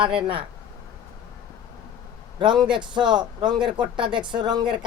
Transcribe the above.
পারে না। রং দেখছো, রঙের কোটটা দেখছো, রঙের।